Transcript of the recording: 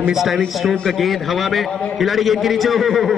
Miss timing stroke, गेंद हवा में, खिलाड़ी गेंद के नीचे।